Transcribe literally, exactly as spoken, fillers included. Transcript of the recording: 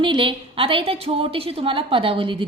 गुणिले, आता इथं छोटीशी तुम्हाला पदावली दिली.